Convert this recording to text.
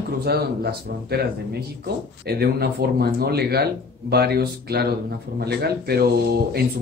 Cruzaron las fronteras de México de una forma no legal, varios, claro, de una forma legal, pero en su